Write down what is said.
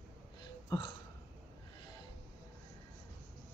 Oh.